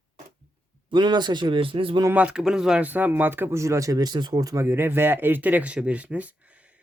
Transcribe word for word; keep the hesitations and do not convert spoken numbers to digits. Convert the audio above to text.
Bunu nasıl açabilirsiniz? Bunu matkabınız varsa matkap ucuyla açabilirsiniz hortuma göre veya eriterek açabilirsiniz.